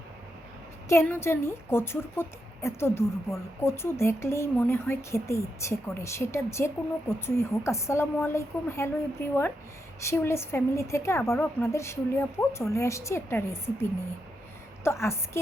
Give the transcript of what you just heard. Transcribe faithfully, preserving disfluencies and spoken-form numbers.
কেন জানি কচুর প্রতি এত দুর্বল, কচু দেখলেই মনে হয় খেতে ইচ্ছে করে, সেটা যে কোনো কচুই হোক। আসসালামু আলাইকুম, হ্যালো এভরিওয়ান, শিউলিস ফ্যামিলি থেকে আবারও আপনাদের শিউলি আপু চলে আসছি একটা রেসিপি নিয়ে। তো আজকে।